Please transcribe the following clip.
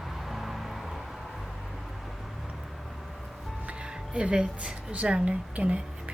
Evet, üzerine gene.